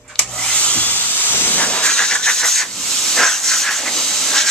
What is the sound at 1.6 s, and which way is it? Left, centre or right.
Hiss, centre.